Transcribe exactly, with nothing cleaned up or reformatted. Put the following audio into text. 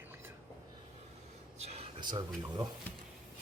자, 뱃살 부위고요.